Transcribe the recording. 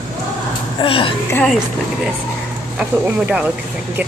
Ugh, guys, look at this. I put one more dollar because I can get.